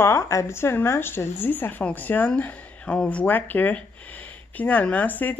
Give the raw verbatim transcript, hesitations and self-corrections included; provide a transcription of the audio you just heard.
Habituellement, je te le dis, ça fonctionne. On voit que finalement, c'est